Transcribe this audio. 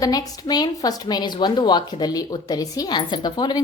The next main, first main is ಒಂದು ವಾಕ್ಯದಲ್ಲಿ ಉತ್ತರಿಸಿ. Answer the following.